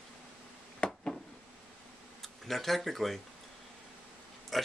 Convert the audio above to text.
Now technically, I